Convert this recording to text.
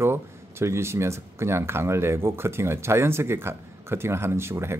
즐기시면서 그냥 강을 내고 커팅을 자연스럽게 커팅을 하는 식으로.